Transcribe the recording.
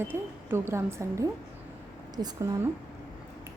అయితే 2 గ్రామ్స్ అండి తీసుకున్నాను.